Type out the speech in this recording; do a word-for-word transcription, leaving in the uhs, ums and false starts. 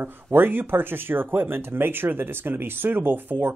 Where you purchase your equipment to make sure that it's gonna be suitable for